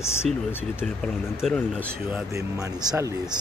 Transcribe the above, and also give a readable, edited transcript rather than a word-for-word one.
Silva, decir TV para el mundo entero en la ciudad de Manizales.